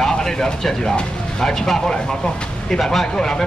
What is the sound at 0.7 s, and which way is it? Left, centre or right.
Speech, centre.